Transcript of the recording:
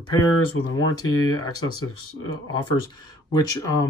Repairs with a warranty, access offers, which